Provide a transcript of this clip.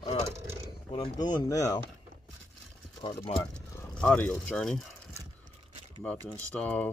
Alright, what I'm doing now, part of my audio journey, I'm about to install.